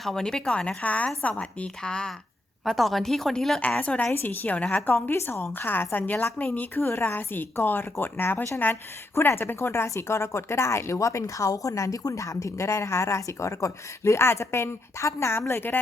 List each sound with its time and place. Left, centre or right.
0.0 s a woman's voice: centre
2.6 s speech: centre
3.6 s a woman's voice: left
4.1 s a woman's voice: left
5.1 s a woman's voice: left